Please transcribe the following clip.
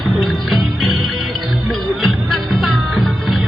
ตุชีบีหมู่ลิงนั้นตามันเสีย